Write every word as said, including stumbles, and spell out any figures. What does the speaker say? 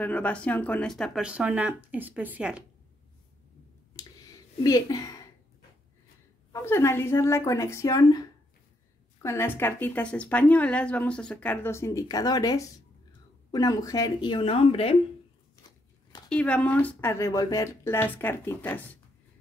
Renovación con esta persona especial. Bien, vamos a analizar la conexión con las cartitas españolas. Vamos a sacar dos indicadores, una mujer y un hombre, y vamos a revolver las cartitas.